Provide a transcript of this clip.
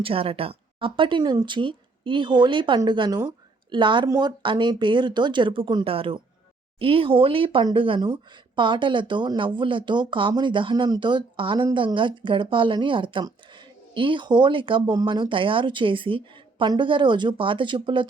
చారట. అప్పటి నుంచి ఈ హోలీ పండుగను లార్మోర్ అనే పేరుతో జరుపుకుంటారు. ఈ హోలీ పండుగను పాటలతో, నవ్వులతో, కాముని దహనంతో ఆనందంగా గడపాలని అర్థం. ఈ హోలిక బొమ్మను తయారు చేసి పండుగ రోజు పాత చెప్పులతో.